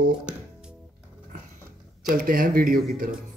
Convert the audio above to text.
तो चलते हैं वीडियो की तरफ।